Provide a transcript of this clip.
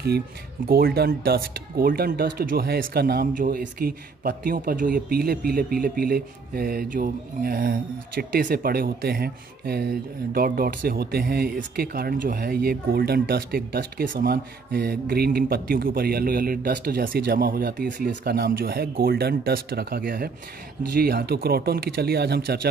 कि golden dust. Golden dust जो है इसका नाम, जो इसकी पत्तियों पर जो ये पीले पीले पीले पीले जो चिट्टे से पड़े होते हैं, डॉट डॉट से होते हैं, इसके कारण जो है ये गोल्डन डस्ट एक डस्ट के समान ग्रीन ग्रीन पत्तियों के ऊपर yellow yellow dust जैसी जमा हो जाती है, इसलिए इसका नाम जो है गोल्डन डस्ट रखा गया है। जी हाँ, तो क्रोटोन की चलिए आज हम चर्चा।